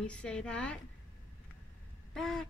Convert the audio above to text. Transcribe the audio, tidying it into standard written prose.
You say that? Back.